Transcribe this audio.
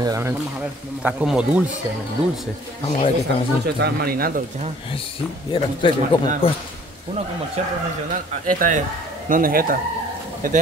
Vamos a ver, vamos. Está como dulce, dulce. Vamos a ver qué están haciendo. Están marinando ya. Ay, sí, viera usted que cómo cuesta. Uno como chef profesional. Ah, esta es. No, no es esta. Este